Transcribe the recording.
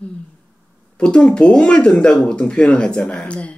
보통 보험을 든다고 보통 표현을 하잖아요. 네.